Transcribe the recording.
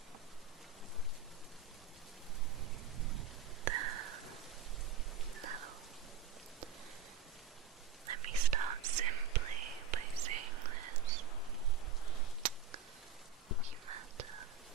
There. Now, let me start simply by saying this. You matter.